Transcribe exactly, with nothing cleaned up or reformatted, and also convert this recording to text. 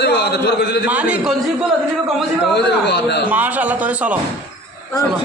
মানে গঞ্জি গুলো দিলে কম। মাশাআল্লাহ, তোরে চলো চলো।